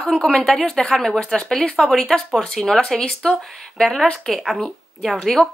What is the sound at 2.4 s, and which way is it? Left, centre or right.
Speech, centre.